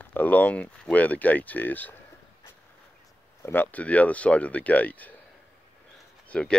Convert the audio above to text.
Along where the gate is and up to the other side of the gate. So again,